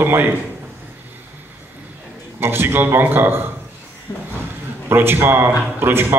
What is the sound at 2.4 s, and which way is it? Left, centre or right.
Speech, right.